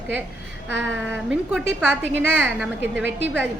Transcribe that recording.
முன்கூட்டி பார்த்தீங்கன்னா நமக்கு இந்த வெட்டி.